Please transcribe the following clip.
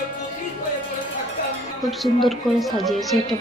খুব সুন্দর করে সাজিয়েছে। এটা।